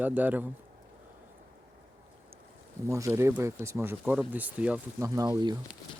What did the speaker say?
Деревом. Може, риба якась, може, короп десь стояв, тут нагнали його.